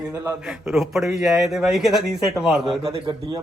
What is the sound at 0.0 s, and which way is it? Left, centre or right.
A man's voice, centre.